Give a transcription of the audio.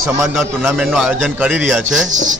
સમાજના ટુર્નામેન્ટનું આયોજન કરી રહ્યા છે.